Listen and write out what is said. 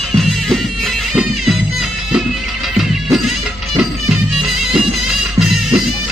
(no speech)